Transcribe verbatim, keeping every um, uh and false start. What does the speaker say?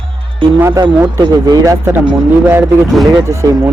তিনমাথার মোড় থেকে যেই রাস্তাটা মন্দির বাজারের দিকে চলে গেছে, সেই।